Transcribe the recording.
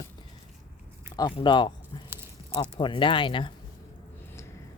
ออกดอก ออกผลได้นะ